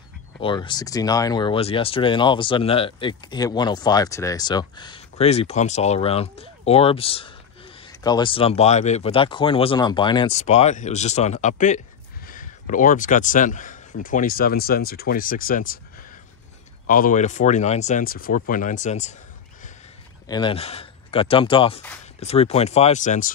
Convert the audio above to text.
Or 69 where it was yesterday. And all of a sudden that it hit 105 today. So crazy pumps all around. Orbs got listed on Bybit, but that coin wasn't on Binance Spot. It was just on Upbit. But Orbs got sent from 27 cents or 26 cents all the way to 49 cents or 4.9 cents. And then got dumped off to 3.5 cents.